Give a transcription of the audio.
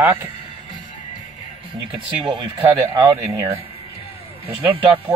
You can see what we've cut it out in here. There's no ductwork.